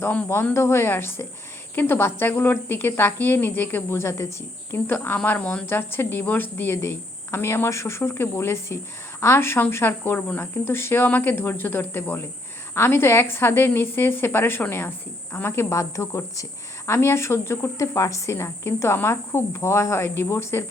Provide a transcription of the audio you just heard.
দম বন্ধ হয়ে আসছে, কিন্তু বাচ্চাগুলোর দিকে তাকিয়ে নিজেকে বোঝাতেছি। কিন্তু আমার মন চাচ্ছে ডিভোর্স দিয়ে দেই। আমি আমার শ্বশুরকে বলেছি আর সংসার করব না, কিন্তু সেও আমাকে ধৈর্য ধরতে বলে। আমি তো এক ছাদের নিচে সেপারেশনে আছি, আমাকে বাধ্য করছে। আমি আর সহ্য করতে পারছি না, কিন্তু আমার খুব ভয় হয় ডিভোর্সের।